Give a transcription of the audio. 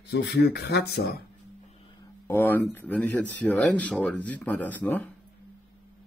So viel Kratzer. Und wenn ich jetzt hier reinschaue, dann sieht man das, ne?